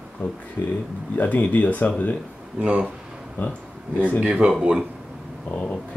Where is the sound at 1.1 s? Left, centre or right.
Left.